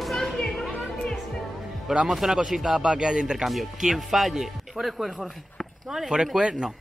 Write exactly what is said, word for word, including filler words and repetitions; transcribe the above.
Pero vamos a hacer una cosita para que haya intercambio. Quien falle. Foursquare, Jorge. Foursquare, no.